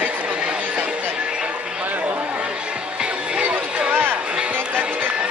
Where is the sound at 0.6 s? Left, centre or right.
Right.